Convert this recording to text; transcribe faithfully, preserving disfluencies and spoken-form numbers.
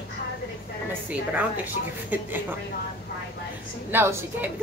I'm gonna see, but I don't think she can fit them. No, she can't.